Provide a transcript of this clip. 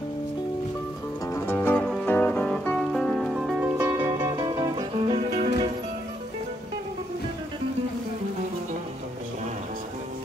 (no speech)